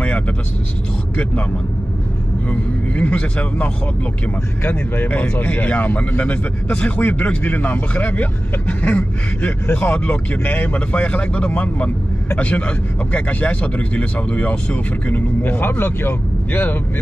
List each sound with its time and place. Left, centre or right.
3.0 s speech: left